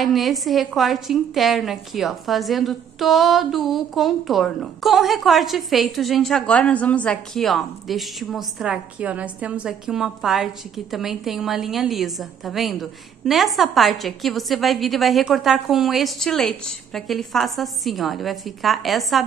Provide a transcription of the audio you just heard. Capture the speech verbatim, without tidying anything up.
Nesse recorte interno aqui, ó, fazendo todo o contorno. Com o recorte feito, gente, agora nós vamos aqui, ó, deixa eu te mostrar aqui, ó, nós temos aqui uma parte que também tem uma linha lisa, tá vendo? Nessa parte aqui, você vai vir e vai recortar com um estilete, pra que ele faça assim, ó, ele vai ficar essa